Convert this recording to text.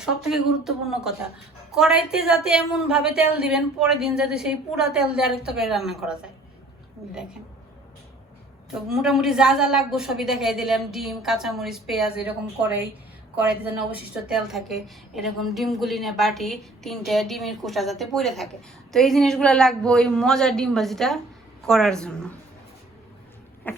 সব থেকে গুরুত্বপূর্ণ কথা, কড়াইতে যাতে এমনভাবে তেল দিবেন পরের দিন যাতে সেই পুরা তেল দিয়ে আরেক তরকারি রান্না করা যায়। দেখেন তো মোটামুটি যা যা লাগবে সবই দেখাই দিলাম। ডিম, কাঁচামরিচ, পেঁয়াজ, এরকম কড়াইতে যেন অবশিষ্ট তেল থাকে, এরকম ডিমগুলি নিয়ে বাটি, তিনটে ডিমের খোসা যাতে পড়ে থাকে। তো এই জিনিসগুলো লাগবে ওই মজার ডিম ভাজিটা করার জন্য।